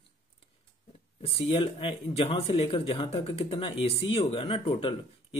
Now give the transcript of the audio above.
Cl जहां से लेकर जहां तक कितना AC होगा ना टोटल।